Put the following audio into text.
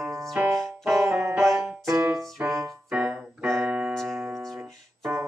3, 4, 1, 2, 3, 4, 1, 2, 3, 4.